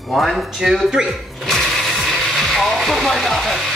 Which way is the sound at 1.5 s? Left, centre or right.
Centre.